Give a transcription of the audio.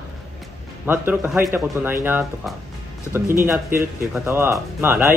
マットロック履いたことないなとか、ちょっと気になってるっていう方は、まあ来